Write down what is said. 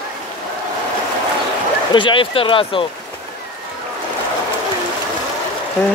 رجع يفتر راسه.